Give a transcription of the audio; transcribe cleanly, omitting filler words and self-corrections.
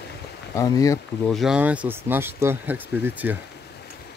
А ние продължаваме с нашата експедиция.